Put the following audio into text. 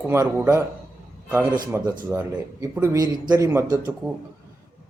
కుమార్ కూడా కాంగ్రెస్ మద్దతుదారులే. ఇప్పుడు వీరిద్దరి మద్దతుకు.